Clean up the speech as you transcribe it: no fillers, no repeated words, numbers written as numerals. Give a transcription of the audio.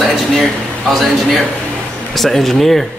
Engineer. I was an engineer. It's an engineer.